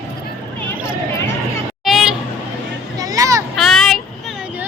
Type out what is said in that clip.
Hi.